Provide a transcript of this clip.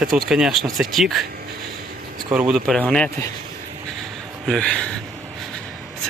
Тут, звісно, це тік. Скоро буду перегонити. Вже. Це.